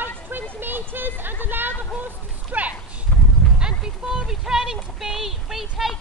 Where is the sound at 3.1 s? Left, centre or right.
Left.